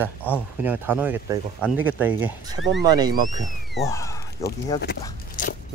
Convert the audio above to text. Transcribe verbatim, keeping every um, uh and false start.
아우, 그냥 다 넣어야겠다. 이거 안되겠다. 이게 세 번 만에 이만큼. 와, 여기 해야겠다.